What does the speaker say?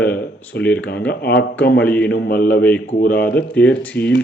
சொல்லியிருக்காங்க. ஆக்கம் அழியினும் அல்லவை கூறாத தேர்ச்சியில்.